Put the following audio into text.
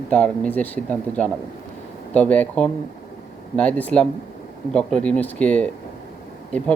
তার নিজের সিদ্ধান্ত জানাবেন। তবে এখন নাহিদ ইসলাম ডক্টর ইউনূসকে এভাবে।